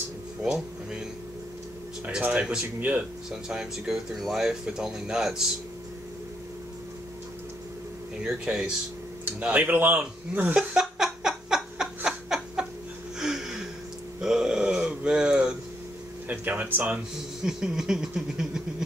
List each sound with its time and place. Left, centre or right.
0.4 s speech: centre
2.0 s speech: centre
8.2 s speech: centre
9.5 s chuckle: right
13.2 s a sound: centre
16.3 s speech: centre
17.4 s speech: centre